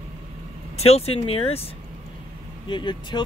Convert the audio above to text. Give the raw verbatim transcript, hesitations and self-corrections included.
Tilting mirrors. You get your tilt.